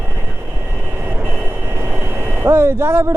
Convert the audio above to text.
ಓಯ್, ಜಾಗ ಬಿಡು.